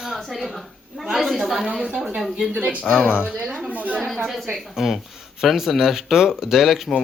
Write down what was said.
సరే. ఆమా. Friends, next Jayalakshmi.